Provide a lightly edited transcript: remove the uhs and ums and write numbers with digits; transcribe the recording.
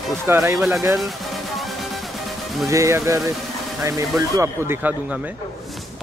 उसका अराइवल अगर I am able to आपको दिखा दूंगा मैं।